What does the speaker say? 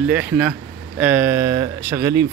اللي إحنا شغالين.